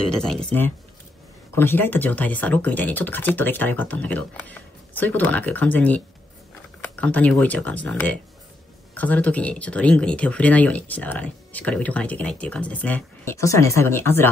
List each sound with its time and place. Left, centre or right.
0.0 s speech: centre